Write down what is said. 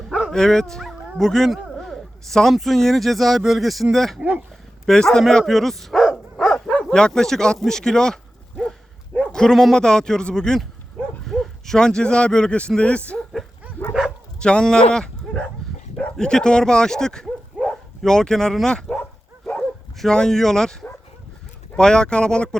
Evet, bugün Samsun Yeni Cezaevi bölgesinde besleme yapıyoruz. Yaklaşık 60 kilo kuru mama dağıtıyoruz bugün. Şu an cezaevi bölgesindeyiz. Canlara iki torba açtık yol kenarına. Şu an yiyorlar. Bayağı kalabalık.